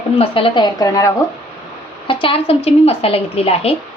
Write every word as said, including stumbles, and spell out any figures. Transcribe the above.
आपण मसाला तयार करणार आहोत. हा चार चमचे मी मसाला घेतलेला आहे.